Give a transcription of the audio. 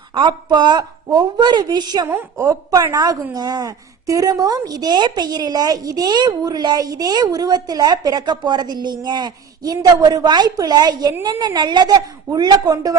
அப்போ ஒவ்வொரு விஷயமும் ஒப்பனாகுங்க. திரும்பவும் இதே பெயரில, இதே ஊர்ல, இதே உருவத்துல பிறக்க போறது இல்லைங்க. இந்த ஒரு வாய்ப்புல என்னென்ன நல்லதை உள்ள கொண்டு.